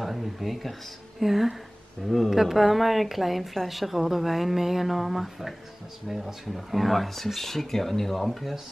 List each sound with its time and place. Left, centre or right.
0.0 s speech: centre